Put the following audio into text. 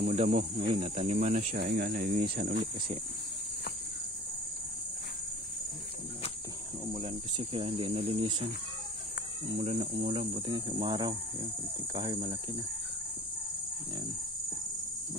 Damo-damo ngayon, nataniman na siya. Ay nga, nalinisan ulit kasi umulan kasi kaya hindi nalinisan. Umulan na umulan, buti nga umaraw. Yan, kunting kahoy malaki na. Yan.